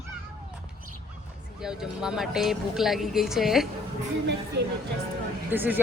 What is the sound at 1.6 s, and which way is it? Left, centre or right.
Speech, centre.